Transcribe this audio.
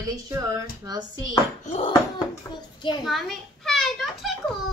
Really sure. We'll see. Oh, I'm so scared. Mommy, hey, don't take all.